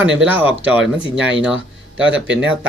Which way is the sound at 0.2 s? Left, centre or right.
Centre.